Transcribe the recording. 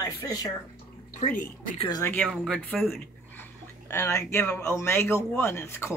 My fish are pretty because I give them good food. And I give them Omega-1, it's called.